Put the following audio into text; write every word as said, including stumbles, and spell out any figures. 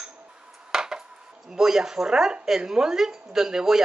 Voy a forrar el molde donde voy a